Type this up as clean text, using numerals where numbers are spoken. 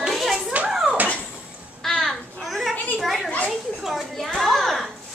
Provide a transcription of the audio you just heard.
I know. I'm gonna have to write her thank you card. Yeah.